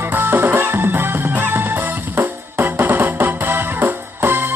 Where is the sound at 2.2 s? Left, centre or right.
Right.